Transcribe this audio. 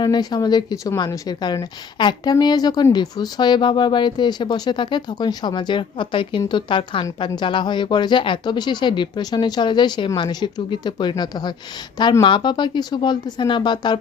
সমাজের কিছু মানুষের কারণে। একটা মেয়ে যখন ডিভোর্স হয়ে বাবার বাড়িতে এসে বসে থাকে, তখন সমাজের কথায় কিন্তু তার খানপান জ্বালা হয়ে পড়ে যায়। এত বেশি সে ডিপ্রেশনে চলে যায়, সে মানসিক রোগীতে পরিণত হয়। তার মা বাবা কিছু বলতেছে না বা তার